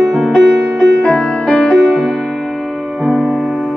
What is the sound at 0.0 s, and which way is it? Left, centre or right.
Music, centre.